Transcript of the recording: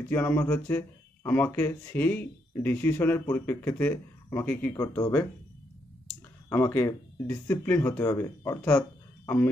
দ্বিতীয় নম্বর হচ্ছে আমাকে সেই ডিসিশনের পরিপ্রেক্ষিতে আমাকে কী করতে হবে, আমাকে ডিসিপ্লিন হতে হবে। অর্থাৎ আমি।